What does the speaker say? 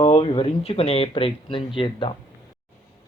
వివరించుకునే ప్రయత్నం చేద్దాం.